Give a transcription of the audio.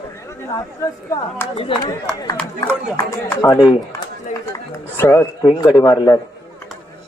आणि सहज तीन गडी मारल्यात.